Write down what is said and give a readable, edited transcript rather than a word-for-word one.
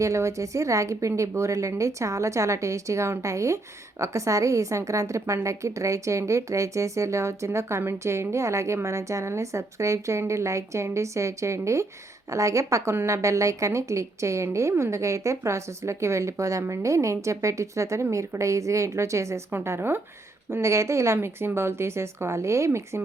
వీడియోలో వచ్చేసి రాగి పిండి బూరెలండి. చాలా చాలా టేస్టీగా ఉంటాయి. ఒక్కసారి ఈ సంక్రాంతి పండగకి ట్రై చేయండి. ట్రై చేసి ఎలా వచ్చిందో కామెంట్ చేయండి. అలాగే మన ఛానల్ని సబ్స్క్రైబ్ చేయండి, లైక్ చేయండి, షేర్ చేయండి. అలాగే పక్కనున్న బెల్ ఐకాన్ని క్లిక్ చేయండి. ముందుగా అయితే ప్రాసెస్లోకి వెళ్ళిపోదామండి. నేను చెప్పే టిప్స్లతో మీరు కూడా ఈజీగా ఇంట్లో చేసేసుకుంటారు. ముందుగా అయితే ఇలా మిక్సింగ్ బౌల్ తీసేసుకోవాలి. మిక్సింగ్